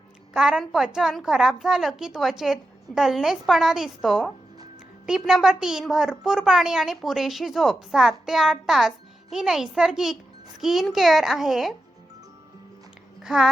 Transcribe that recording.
कारण पचन खराब झालं की त्वचेत डलनेसपणा दिसतो. टीप नंबर 3, भरपूर पाणी आणि पुरेशी झोप. 7 ते 8 तास ही नैसर्गिक स्किन केअर आहे.